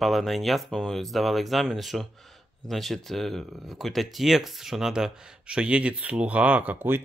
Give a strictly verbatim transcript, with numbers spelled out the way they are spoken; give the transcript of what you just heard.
На Иняз, по-моему, сдавала экзамены, что, значит, э, какой-то текст, что надо, что едет слуга какой.